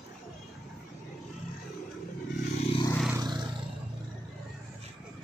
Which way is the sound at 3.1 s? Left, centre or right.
Centre.